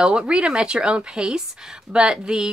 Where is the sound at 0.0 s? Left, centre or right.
Centre.